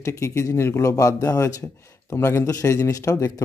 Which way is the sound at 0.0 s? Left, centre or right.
Left.